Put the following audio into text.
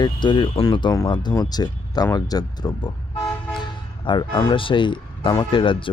তৈরির অন্যতম মাধ্যম হচ্ছে তামাকজাত দ্রব্য। আর আমরা সেই তামাকের রাজ্য।